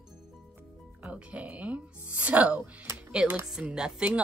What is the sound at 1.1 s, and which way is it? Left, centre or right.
Speech, right.